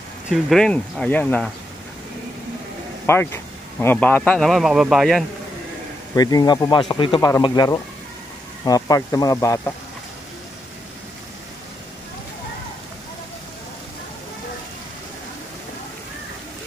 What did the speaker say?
Children, ayan na. Park. Mga bata naman, mga kababayan. Pwede nga pumasok dito para maglaro. Mga park ng mga bata.